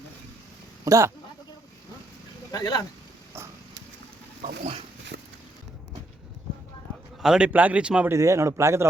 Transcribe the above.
ಹೌದಾ? Already flag reach ಮಾಡಿಬಿಟ್ಟಿದ್ವಿ ನೋಡಿ, flag ಹತ್ರ.